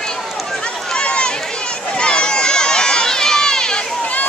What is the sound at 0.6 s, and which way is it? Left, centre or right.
Run, left.